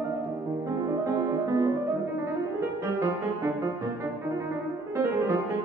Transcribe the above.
(no speech)